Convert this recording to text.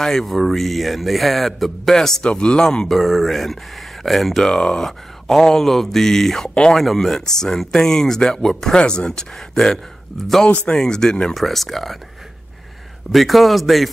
Ivory, and they had the best of lumber and all of the ornaments and things that were present, that those things didn't impress God. Because they